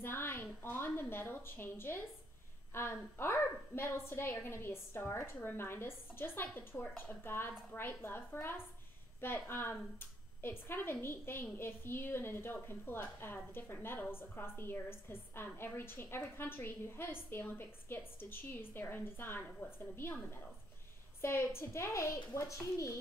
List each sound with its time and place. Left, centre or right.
0.0 s a woman's voice: left